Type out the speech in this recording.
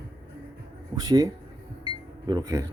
혹시 이렇게.